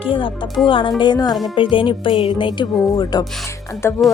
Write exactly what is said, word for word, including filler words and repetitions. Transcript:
അത്തപ്പൂ കാണണ്ടേന്ന് പറഞ്ഞപ്പോഴത്തേനും ഇപ്പം എഴുന്നേറ്റ് പോകും കേട്ടോ അത്തപ്പൂ.